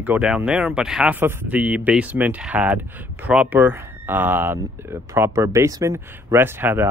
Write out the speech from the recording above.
Go down there, but half of the basement had proper basement. Rest had